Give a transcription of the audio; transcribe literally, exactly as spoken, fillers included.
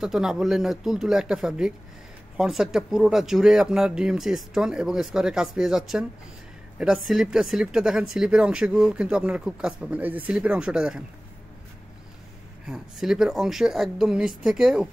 তো না বললেই নয়, তুলতুলে একটা ফ্যাব্রিক। ফ্রন্ট সাইডটা পুরোটা জুড়ে আপনার ডিএমসি স্টোন এবং স্কোয়ারের কাজ পেয়ে যাচ্ছেন। এটা স্লিপটা স্লিপটা দেখেন, স্লিপের অংশগুলো কিন্তু আপনারা খুব কাজ পাবেন। এই যে স্লিপের অংশটা দেখেন, হ্যাঁ, স্লিপের অংশ একদম নিচ থেকে।